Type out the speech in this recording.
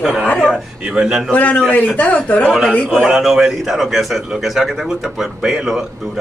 Y ver las noticias. O la novelita, doctor, o la película. O la novelita, lo que sea que te guste, pues velo.